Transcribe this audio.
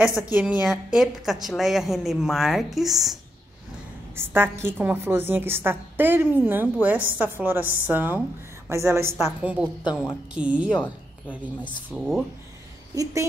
Essa aqui é minha Epicattleya René Marques. Está aqui com uma florzinha que está terminando essa floração, mas ela está com um botão aqui, ó, que vai vir mais flor. E tem